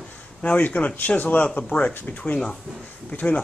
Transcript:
Now he's going to chisel out the bricks between the